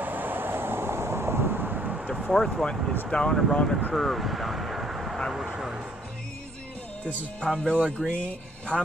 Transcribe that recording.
The fourth one is down around the curve down here. I will show you. This is Palmvilla Green,